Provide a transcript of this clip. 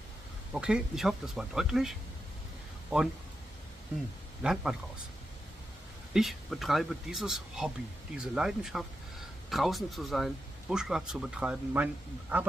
Okay, ich hoffe, das war deutlich und lernt mal draus. Ich betreibe dieses Hobby, diese Leidenschaft, draußen zu sein, Bushcraft zu betreiben, mein